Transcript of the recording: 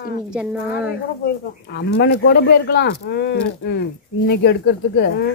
Imi jana. அம்மனுக்கு கூட போயிருக்கலாம். இன்னைக்கு எடுக்கிறதுக்கு.